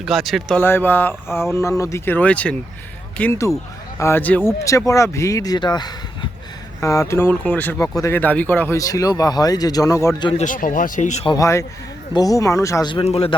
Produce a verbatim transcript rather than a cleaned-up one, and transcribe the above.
গাছের তলায় বা অন্যান্য দিকে রয়েছেন, কিন্তু যে উপচে পড়া ভিড় যেটা তৃণমূল কংগ্রেসের পক্ষ থেকে দাবি করা হয়েছিল বা হয় যে জনগর্জন যে সভা, সেই সভায় বহু মানুষ আসবেন বলে।